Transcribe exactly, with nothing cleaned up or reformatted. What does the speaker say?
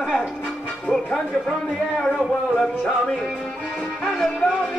Will conjure from the air a world of charming and a lovely.